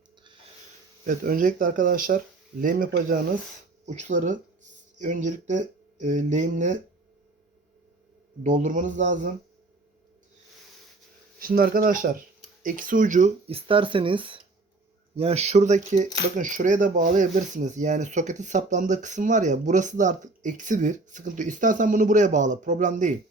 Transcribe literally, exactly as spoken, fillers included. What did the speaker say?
Evet, öncelikle arkadaşlar lehim yapacağınız uçları öncelikle e, lehimle doldurmanız lazım. Şimdi arkadaşlar eksi ucu isterseniz yani şuradaki, bakın şuraya da bağlayabilirsiniz. Yani soketin saplandığı kısım var ya, burası da artık eksidir. Sıkıntı yok. İstersen bunu buraya bağla. Problem değil.